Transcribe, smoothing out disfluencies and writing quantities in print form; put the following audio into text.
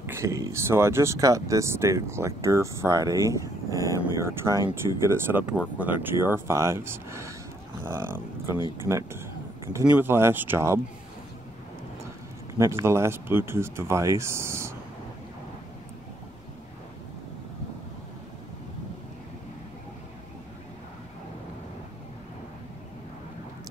Okay, so I just got this data collector Friday, and we are trying to get it set up to work with our GR5s. I'm going to continue with the last job, connect to the last Bluetooth device.